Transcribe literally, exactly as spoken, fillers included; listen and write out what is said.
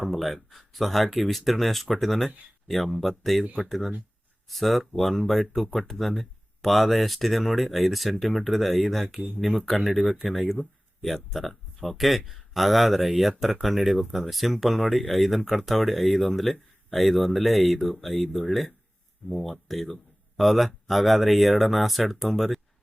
Formula ಇದು. So ಹಾಕಿ ವಿಸ್ತೀರ್ಣ ಎಷ್ಟು ಕೊಟ್ಟಿದ್ದಾನೆ? ಎಂಬತ್ತೈದು ಕೊಟ್ಟಿದ್ದಾನೆ sir. One by two ಕೊಟ್ಟಿದ್ದಾನೆ. ಪಾದ ಎಷ್ಟಿದೆ ನೋಡಿ, ಐದು ಸೆಂಟಿಮೀಟರ್ ಇದೆ, ಐದು ಹಾಕಿ. ನಿಮಗೆ ಕಂಡುಹಿಡಿಬೇಕೇನಾಗಿದ್ದು ಎತ್ತರ. ಓಕೆ, ಹಾಗಾದರೆ ಎತ್ತರ ಕಂಡುಹಿಡಿಬೇಕಂದ್ರೆ ಸಿಂಪಲ್ ನೋಡಿ, ಐದನ್ನು ಕಟ್ತಾ ಹೊಡಿ, ಐದು ಒಂದಲೇ ಐದು ಒಂದಲೇ ಐದು, ಐದು ಒಳ್ಳೆ ಮೂವತ್ತೈದು, ಹೌದಾ? ಹಾಗಾದರೆ ಎರಡನ್ನ ಆ ಸೈಡ್ ತೊಂಬರ್ರಿ.